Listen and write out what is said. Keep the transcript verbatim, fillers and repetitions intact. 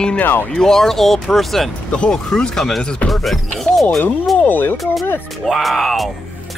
Now. You are an old person. The whole crew's coming. This is perfect. Holy moly, look at all this. Wow.